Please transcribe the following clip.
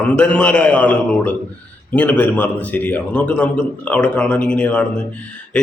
അന്ധന്മാരായ ആളുകളോട് ഇങ്ങനെ പെരുമാറുന്നത് ശരിയാണോ? നമുക്ക് അവിടെ കാണാൻ ഇങ്ങനെയാണ് കാണുന്നത്.